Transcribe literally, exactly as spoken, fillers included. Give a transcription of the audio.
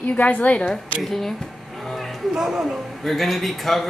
You guys later. Wait. Continue. Uh, La la la. We're gonna be covering.